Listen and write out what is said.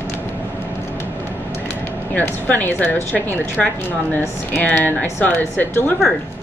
You know, it's funny is that I was checking the tracking on this and I saw that it said delivered.